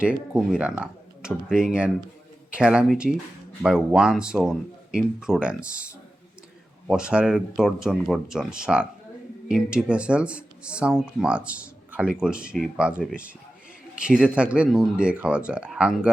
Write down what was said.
কুমির আনা। To bring an calamity by one's own imprudence. অসারের তর্জন গর্জন সার। Empty vessels sound much. খালি কলসি বাজে বেশি। খিদে থাকলে নুন দিয়ে খাওয়া যায়। হাঙ্গার।